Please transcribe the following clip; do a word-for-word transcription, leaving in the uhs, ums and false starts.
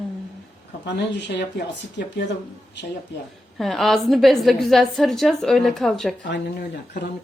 Kapanınca şey yapıyor, asit yapıyor da şey yapıyor. He, ağzını bezle güzel saracağız, öyle kalacak. Aynen öyle. Karanlık.